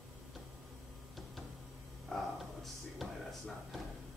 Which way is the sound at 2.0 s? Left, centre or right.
Centre.